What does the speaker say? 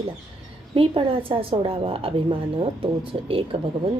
मीपणाचा सोडावा अभिमान, तोच एक भगवंत.